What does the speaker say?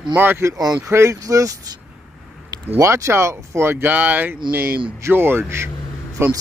Market on Craigslist, watch out for a guy named George from